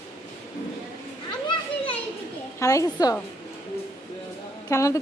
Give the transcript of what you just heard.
হারাই গেছো? খেলনা।